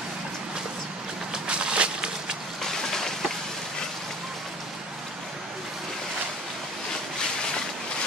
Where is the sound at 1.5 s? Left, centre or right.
Right.